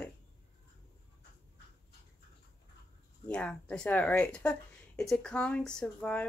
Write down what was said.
Yeah, I said it right. It's a calming